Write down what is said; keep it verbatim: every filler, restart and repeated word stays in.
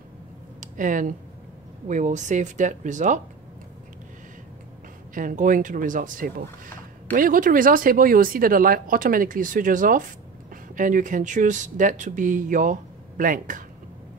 And we will save that result and going to the results table. When you go to the results table, you will see that the light automatically switches off, and you can choose that to be your blank.